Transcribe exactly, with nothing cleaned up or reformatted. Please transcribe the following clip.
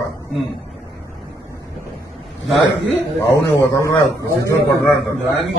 ఉమ్. దానికి పావుని వదలరా, శిక్షణ కొట్టరా అంటారు. దానికి.